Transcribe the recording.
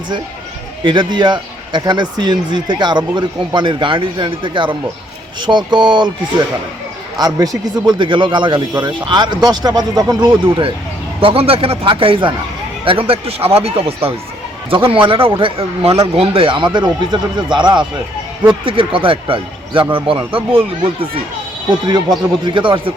এটা দিয়া এখানে সিএনজি থেকে আরম্ভ করে কোম্পানির গাড়ি টাড়ি থেকে আরম্ভ সকল কিছু এখানে। আর বেশি কিছু বলতে গেলেও গালাগালি করে। আর 10টা বাজে যখন রোদ উঠে তখন তো এখানে থাকাই যায় না। এখন তো একটু স্বাভাবিক অবস্থা হয়েছে। যখন ময়লাটা ওঠে, ময়লার গন্ধে আমাদের অফিসে টফিসে যারা আসে প্রত্যেকের কথা একটাই যে আপনারা বলেন তো বলতেছি, পত্র পত্রিকাতেও আসছে।